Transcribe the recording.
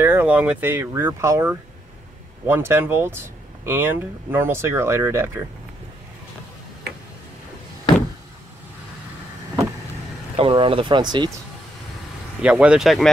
There, along with a rear power 110 volts and normal cigarette lighter adapter. Coming around to the front seats, you got WeatherTech